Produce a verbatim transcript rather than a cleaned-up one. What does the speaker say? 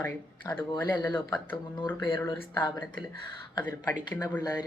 പറയും. അതുപോലെ അല്ലല്ലോ പത്ത് മുന്നൂറ് പേരുള്ളൊരു സ്ഥാപനത്തിൽ അതിൽ പഠിക്കുന്ന പിള്ളേർ.